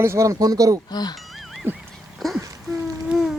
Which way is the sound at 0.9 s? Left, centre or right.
Left.